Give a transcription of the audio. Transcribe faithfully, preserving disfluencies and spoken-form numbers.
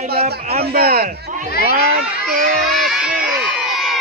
I love Amber. One, two, three.